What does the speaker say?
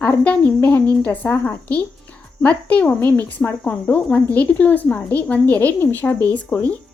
ಅರ್ಧ ನಿಂಬೆಹಣ್ಣಿನ ರಸ ಹಾಕಿ ಮತ್ತೆ ಒಮ್ಮೆ ಮಿಕ್ಸ್ ಮಾಡಿಕೊಂಡು ಒಂದು ಲಿಡ್ ಕ್ಲೋಸ್ ಮಾಡಿ 1-2 ನಿಮಿಷ ಬೇಯಿಸ್ಕೊಳ್ಳಿ.